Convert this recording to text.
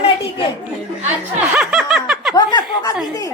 बेटी के। अच्छा। Focus, focus दीदी।